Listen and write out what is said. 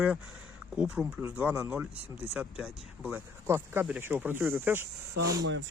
Купрум плюс 2 на 0,75 Black. Класний кабель, якщо ви працюєте теж. Саме в